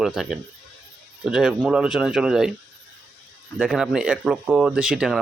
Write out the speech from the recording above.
করে থাকেন। তো যাই হোক, মূল আলোচনায় চলে যাই। দেখেন, আপনি 1 লক্ষ দেশি ট্যাংরা।